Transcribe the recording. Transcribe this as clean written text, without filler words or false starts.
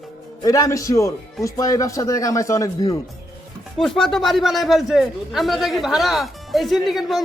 এটা আমি শিওর, পুষ্পা এই ব্যবসা থেকে কামাইছে অনেক ভিউ। পুষ্পা তো বাড়ি বানায় ফেলছে, আমরা থাকি ভাড়া। এই সিন্ডিকেট।